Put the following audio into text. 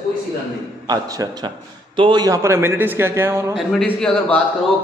कोई सीलन नहीं। अच्छा, तो यहाँ पर अमेनिटीज क्या क्या है? और एमिनिटीज की अगर बात करो,